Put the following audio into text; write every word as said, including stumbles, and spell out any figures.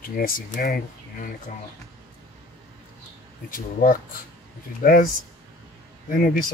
Tumia simu yangu nione kama it will work. If it does, then we'll be.